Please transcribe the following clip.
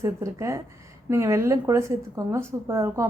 சேர்த்துருக்கேன். நீங்கள் வெல்லம் கூட சேர்த்துக்கோங்க, சூப்பராக இருக்கும்.